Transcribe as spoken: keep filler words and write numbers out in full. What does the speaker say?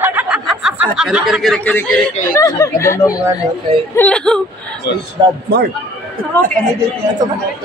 Kere, kere, kere, kere, kere, kere. I don't know mga ano, kay Hello. Stage dad. Mark. Candidate niya.